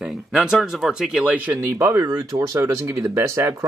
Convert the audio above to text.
Now, in terms of articulation, the Bobby Roode torso doesn't give you the best ab